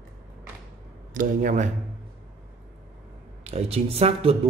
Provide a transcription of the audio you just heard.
Đây anh em này. Đấy, chính xác tuyệt đối.